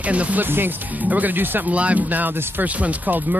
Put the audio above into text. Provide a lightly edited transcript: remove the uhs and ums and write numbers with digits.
And the Flip Kings. And we're going to do something live now. This first one's called